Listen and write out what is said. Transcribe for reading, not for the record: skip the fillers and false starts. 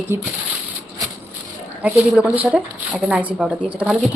Gift 1 KG গ্লুকন-ডির সাথে একটা Nycil powder দিয়েছে, এটা ভালো গিফট।